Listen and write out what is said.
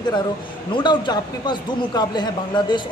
करा रहा हूँ। नो डाउट आपके पास दो मुकाबले हैं, बांग्लादेश।